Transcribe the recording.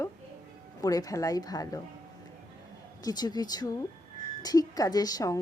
করে ফেলাই ভালো। কিছু কিছু ঠিক কাজের সঙ্গে।